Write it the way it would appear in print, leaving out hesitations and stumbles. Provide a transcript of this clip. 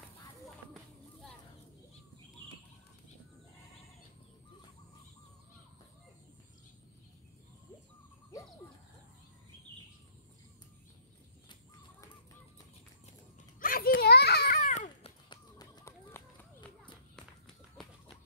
Mati ya.